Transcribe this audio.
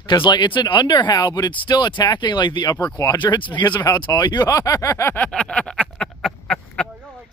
Because like it's an underhow, but it's still attacking like the upper quadrants because of how tall you are.